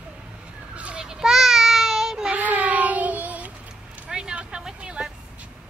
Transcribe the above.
Bye. Bye. All right, now come with me, Lex.